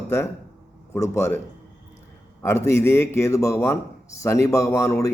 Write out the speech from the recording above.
கொடுப்பார். அடுத்து இதே கேது பகவான் சனி பகவானோடு.